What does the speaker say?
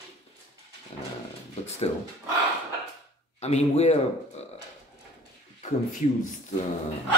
But still, I mean, we're confused.